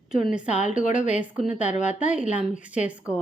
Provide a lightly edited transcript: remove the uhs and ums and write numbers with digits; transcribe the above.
చూడండి, సాల్ట్ కూడా వేసుకున్న తర్వాత ఇలా మిక్స్ చేసుకోవాలి.